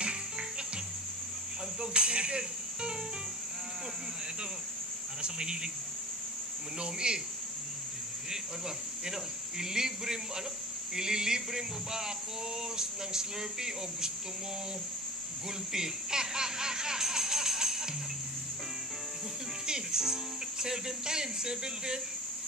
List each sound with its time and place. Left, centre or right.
1.8 s speech: right
5.2 s speech: right
6.8 s speech: right
9.0 s speech: centre
15.7 s music: right
19.6 s music: right
20.6 s speech: right